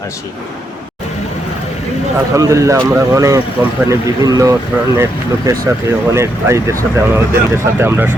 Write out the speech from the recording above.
আসি। আলহামদুলিল্লাহ, আমরা অনেক কোম্পানি, বিভিন্ন ধরনের লোকের সাথে, অনেক ভাইদের সাথে, আমাদের সাথে আমরা।